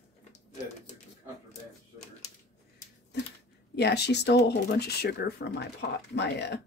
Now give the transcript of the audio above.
Yeah, they took the contraband sugar. Yeah, she stole a whole bunch of sugar from my pot, my